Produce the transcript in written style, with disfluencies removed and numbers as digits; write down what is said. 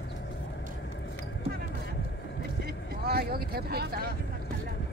와, 여기 대포 있다.